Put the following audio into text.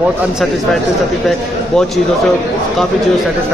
बहुत अनसेटिस्फाइड थे, सेटिस्फाइड बहुत चीज़ों से, काफ़ी चीज़ों से सेटिस्फाइड।